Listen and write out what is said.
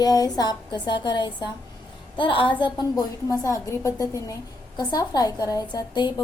आहे साफ कसा करायचा. तर आज आपण बोईट मासा आगरी पद्धतीने कसा फ्राय करायचा ते.